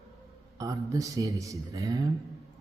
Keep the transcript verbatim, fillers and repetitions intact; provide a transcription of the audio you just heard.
ಅರ್ಧ ಸೇರಿಸಿದರೆ.